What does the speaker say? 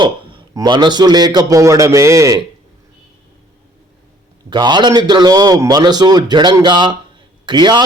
మనసు లేకపోవడమే. గాఢ నిద్రలో మనసు జడంగా క్రియా.